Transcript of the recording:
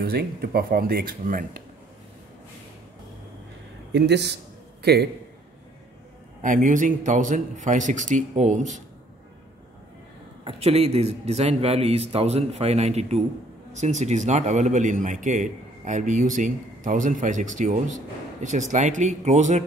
Using to perform the experiment. In this kit, I am using 1560 ohms. Actually, the design value is 1592. Since it is not available in my kit, I will be using 1560 ohms. It's a slightly closer.